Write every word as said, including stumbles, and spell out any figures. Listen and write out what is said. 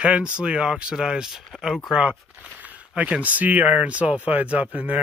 Intensely oxidized outcrop. I can see iron sulfides up in there.